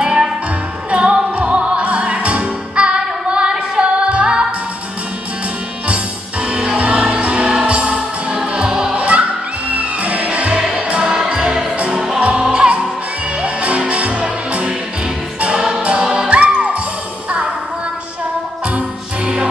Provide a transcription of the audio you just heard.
Wear fruit no more. I don't wanna show up. Not me. Pastry. I don't wanna show off.